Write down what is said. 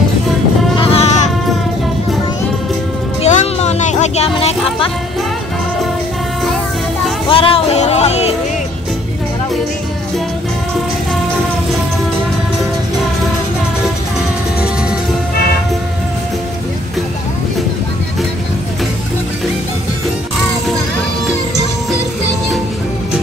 Bilang mau naik lagi, sama naik apa? Warawiri. Warawiri.